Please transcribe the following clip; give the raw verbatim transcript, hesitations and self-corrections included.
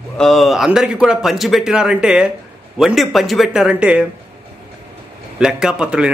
అందరికీ కూడా పంచిపెట్టినారంటే, వండి పంచిపెట్టినారంటే లెక్కాపత్రులు.